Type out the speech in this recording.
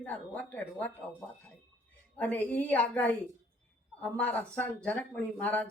રૂવાટે રૂવાટા ઊભા થાય. અને એ આગાહી અમારા સંત જનકમણી મહારાજ.